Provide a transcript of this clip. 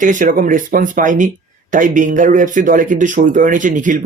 থেকে সেরকম রেসপন্স পায়নি, তাই বেঙ্গালুরু এফসি দলে কিন্তু সই করে নিয়েছে নিখিল।